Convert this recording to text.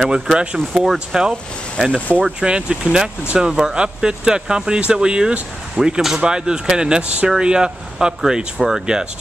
And with Gresham Ford's help and the Ford Transit Connect and some of our upfit companies that we use, we can provide those kind of necessary upgrades for our guests.